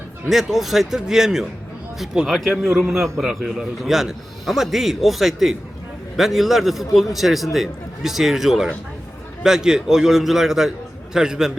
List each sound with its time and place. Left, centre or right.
0.3 s a man's voice: centre